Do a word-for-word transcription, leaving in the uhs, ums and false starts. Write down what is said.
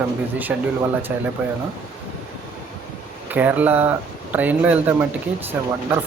Busy schedule వల్ల చేయలేకపోయాను. కేరళ ట్రైన్లో వెళ్తే మట్టుకి it's wonderful.